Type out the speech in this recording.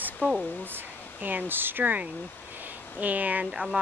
Spools and string, and a lot.